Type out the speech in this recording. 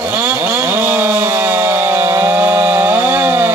(no speech)